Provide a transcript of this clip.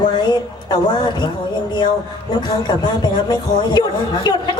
ไว้ แต่ว่าพี่ขออย่างเดียว น้ำค้างกลับบ้านไปรับแม่คอย หยุดหยุดนะ